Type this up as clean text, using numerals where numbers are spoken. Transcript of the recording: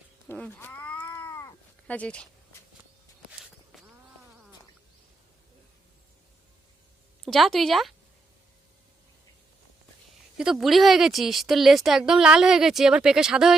হাজির। যা তুই যা, তুই তো বুড়ি হয়ে গেছিস, তোর লেজটা একদম লাল হয়ে গেছে, এবার পেকে সাদা হয়ে।